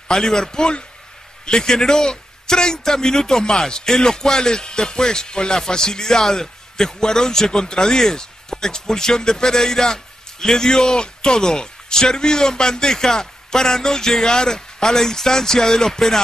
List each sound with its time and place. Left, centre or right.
0.1 s a man's voice: centre